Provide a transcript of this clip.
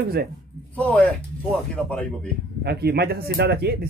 José? Sou aqui da Paraíba mesmo. Aqui, mas dessa cidade aqui? De